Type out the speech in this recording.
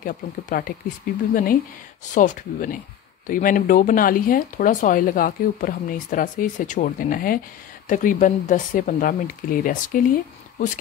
कि आप लोगों के पराठे क्रिस्पी भी बने, सॉफ्ट भी बने। तो ये मैंने डो बना ली है। थोड़ा सा ऑयल लगा के ऊपर हमने इस तरह से इसे छोड़ देना है तकरीबन 10 से 15 मिनट के लिए रेस्ट के लिए। उसके।